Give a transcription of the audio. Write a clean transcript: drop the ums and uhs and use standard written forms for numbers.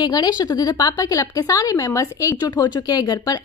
गणेश चतुर्थी तो पापा क्लब के सारे मेंबर्स एकजुट हो चुके हैं घर पर।